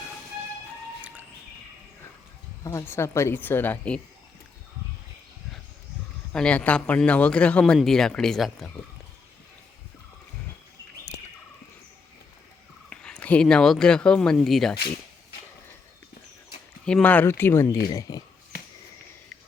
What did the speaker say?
हा असा परिसर आहे. आणि आता आपण नवग्रह मंदिराकडे जात आहोत. हे नवग्रह मंदिर आहे. हे मारुती मंदिर आहे.